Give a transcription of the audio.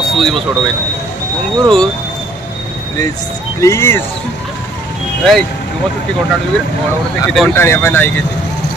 ସବୁ ଯିବ ଛୋଟ ଭାଇ। ଘୁଙ୍ଗୁରୁ, ପ୍ଲିଜ୍ ପ୍ଲିଜ୍। ଏଇ ତୁମ ଚୁଟି କଣ୍ଟା ଆଣୁଛୁ କିରେ? ବଡ଼ ବଡ଼ ଦେଖିଦେବି। କଣ୍ଟା ଆଣିବା ପାଇଁ ନାହିଁ କିଛି।